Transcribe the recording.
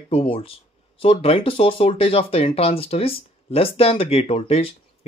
2 volts. So drain to source voltage of the N transistor is less than the gate voltage.